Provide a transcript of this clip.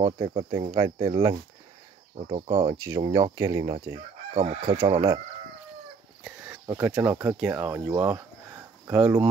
Tej koj tej nqaij tej leeg ua rau koj tsis zoo nyob kiag li no ces koj mus khawb tsob no na. Koj khawb tsob no khawb kiag yuav khawb lub.